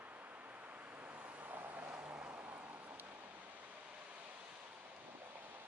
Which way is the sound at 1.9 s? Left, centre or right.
Right.